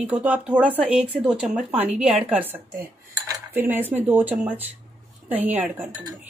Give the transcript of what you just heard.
को तो आप थोड़ा सा 1 से 2 चम्मच पानी भी ऐड कर सकते हैं। फिर मैं इसमें 2 चम्मच दही ऐड कर दूंगी।